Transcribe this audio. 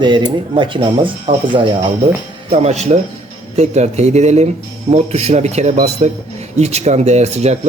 Değerini makinamız hafızaya aldı. Amaçlı tekrar teyit edelim. Mod tuşuna bir kere bastık. İlk çıkan değer sıcaklık.